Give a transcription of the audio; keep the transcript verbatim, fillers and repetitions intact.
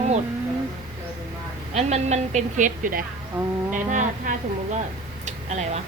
หมด อันมันมันเป็นเคสอยู่นะ อ๋อ แต่ถ้าถ้าสมมุติว่าอะไรวะ